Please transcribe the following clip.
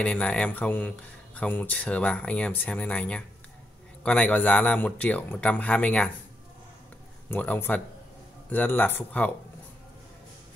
Nên là em không sờ vào, anh em xem thế này nhá. Con này có giá là 1.120.000. Một ông Phật rất là phúc hậu.